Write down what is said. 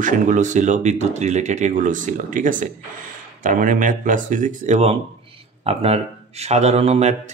কোশ্চেনগুলো ছিল, বিদ্যুৎ রিলেটেড এগুলো ছিল, ঠিক আছে। তার মানে math plus physics এবং আপনার সাধারণ ম্যাথ।